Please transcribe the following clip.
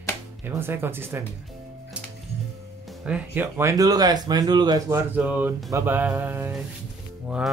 Emang saya konsisten ya. Yuk main dulu guys, Warzone. Bye bye. Wow.